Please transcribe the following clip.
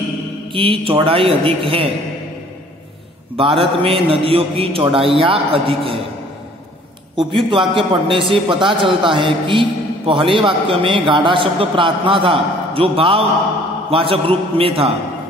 की चौड़ाई अधिक है। भारत में नदियों की चौड़ाइयाँ अधिक है। उपयुक्त वाक्य पढ़ने से पता चलता है कि पहले वाक्य में गाढ़ा शब्द प्रार्थना था जो भाववाचक रूप में था।